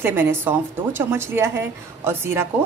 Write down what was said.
इसलिए मैंने सौंफ 2 चम्मच लिया है और ज़ीरा को